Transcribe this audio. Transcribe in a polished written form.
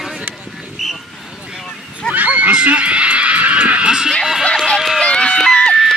Asa. Asa. Asa.